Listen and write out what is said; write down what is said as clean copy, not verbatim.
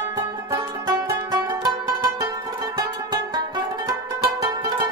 (no speech)